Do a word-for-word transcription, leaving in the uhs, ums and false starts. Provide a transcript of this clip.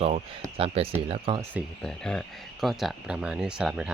สอง สาม แปด สี่ แล้วก็ สี่ แปด ห้า ก็จะประมาณนี้สลับในทาง